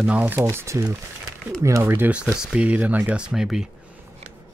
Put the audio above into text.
Nozzles to, you know, reduce the speed and I guess maybe.